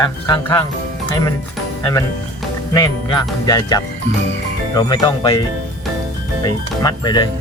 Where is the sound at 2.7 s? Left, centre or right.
Centre.